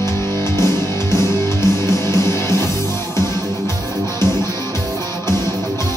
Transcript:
(no speech)